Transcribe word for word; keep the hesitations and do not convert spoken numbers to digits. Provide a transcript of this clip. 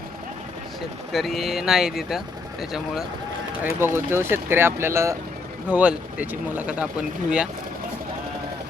शेतकरी नाही तिथं, त्याच्यामुळं अरे बघू, जो शेतकरी आपल्याला घवल त्याची मुलाखत आपण घेऊया.